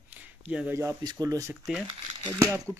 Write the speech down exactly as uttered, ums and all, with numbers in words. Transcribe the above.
जी हाँ गाइस, आप इसको ले सकते हैं। और ये आपको।